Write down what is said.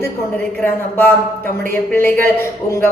கொண்டிருக்கிறான் அப்பா. தம்முடைய பிள்ளைகள் உங்க